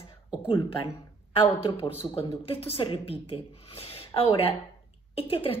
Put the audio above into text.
o culpan a otro por su conducta. Esto se repite. Ahora, este trastorno